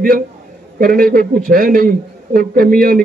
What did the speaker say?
दिया, करने को कुछ है नहीं और कमियां।